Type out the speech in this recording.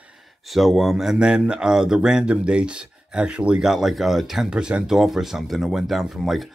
So, and then the random dates actually got like a 10% off or something. It went down from like